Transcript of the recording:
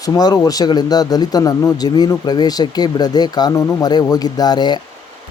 ಸುಮಾರು ವರ್ಷಗಳಿಂದ ದಲಿತನನ್ನು ಜಮೀನು ಪ್ರವೇಶಕ್ಕೆ ಬಿಡದೆ ಕಾನೂನು ಮೊರೆ ಹೋಗಿದ್ದಾರೆ.